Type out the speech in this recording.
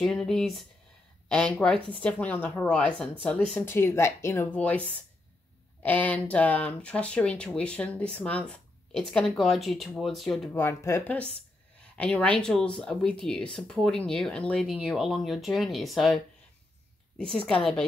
Opportunities and growth is definitely on the horizon. So listen to that inner voice and trust your intuition this month. It's going to guide you towards your divine purpose, and your angels are with you, supporting you and leading you along your journey. So this is going to be